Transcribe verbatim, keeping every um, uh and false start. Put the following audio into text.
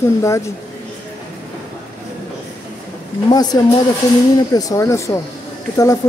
Unidade. Márcia Moda Feminina, pessoal, olha só. O telefone.